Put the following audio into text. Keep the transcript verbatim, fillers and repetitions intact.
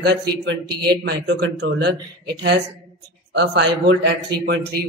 three twenty-eight microcontroller. It has a five volt and three point three.